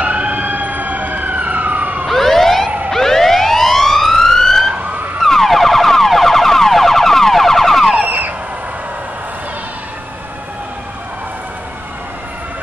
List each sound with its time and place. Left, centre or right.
0.0 s emergency vehicle: right
2.0 s emergency vehicle: centre
2.9 s police car: centre
5.2 s car alarm: centre